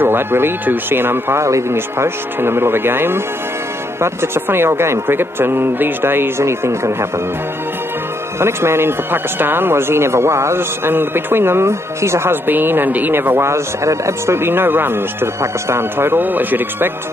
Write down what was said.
That really, to see an umpire leaving his post in the middle of a game. But it's a funny old game, cricket, and these days anything can happen. The next man in for Pakistan was He Never Was, and between them, He's a Has-Been and He Never Was added absolutely no runs to the Pakistan total, as you'd expect.